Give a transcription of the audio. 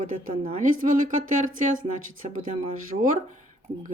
Буде тональність велика терція, значить, це буде мажор.